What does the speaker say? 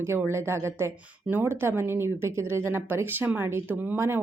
ಒಳ್ಳೆಯದಾಗತ್ತೆ. ನೋಡ್ತಾ ಬನ್ನಿ, ನೀವು ಬೇಕಿದ್ರೆ ಇದನ್ನು ಪರೀಕ್ಷೆ ಮಾಡಿ, ತುಂಬಾ.